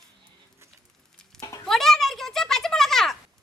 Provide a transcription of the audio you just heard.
பொடியா நறுக்கி வச்ச பச்சை மிளகாய்.